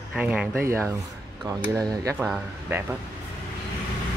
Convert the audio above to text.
2000 tới giờ còn vậy là rất là đẹp á.